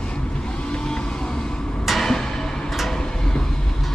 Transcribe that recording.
(no speech)